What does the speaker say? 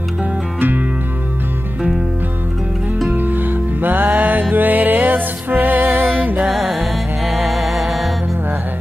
My greatest friend I have in life.